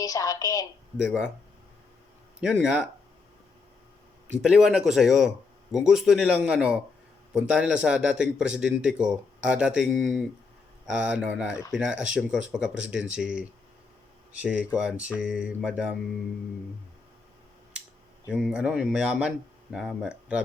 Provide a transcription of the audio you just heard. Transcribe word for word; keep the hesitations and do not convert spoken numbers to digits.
Sa akin. 'Di ba? Yun nga. Paliwanag ko sa iyo. Kung gusto nilang ano, puntahan nila sa dating presidente ko, ah, dating ah, ano na pina-assume ko sa pagka-president si si kuan si Madam yung ano, yung mayaman na ma-